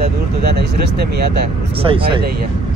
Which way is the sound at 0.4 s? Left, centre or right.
Right.